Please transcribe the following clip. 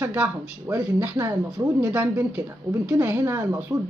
تشجعهمش، وقالت ان إحنا المفروض ندعم بنتنا، وبنتنا هنا المقصود.